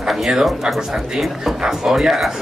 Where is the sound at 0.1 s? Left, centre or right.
Centre.